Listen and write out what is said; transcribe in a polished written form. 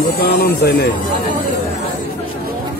তো আনাম চাই নাই।